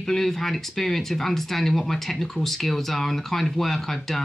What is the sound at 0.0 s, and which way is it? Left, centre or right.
Speech, centre.